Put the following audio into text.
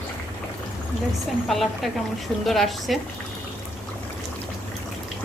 দেখছেন কালারটা কেমন সুন্দর আসছে।